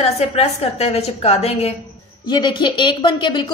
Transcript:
तरह से प्रेस करते हुए चिपका देंगे। ये देखिए एक बन के बिल्कुल।